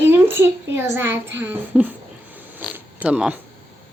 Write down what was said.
Elim titriyor zaten. Tamam.